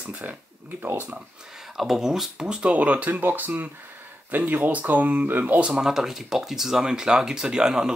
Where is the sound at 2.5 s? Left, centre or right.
Right.